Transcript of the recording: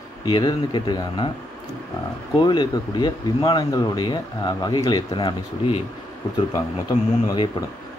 இது எதிலிருந்து கேட்டிருக்காங்கன்னா, கோவிலில் இருக்கக்கூடிய விமானங்களுடைய வகைகள் எத்தனை அப்படின்னு சொல்லி கொடுத்துருப்பாங்க. மொத்தம் 3 வகைப்படும்.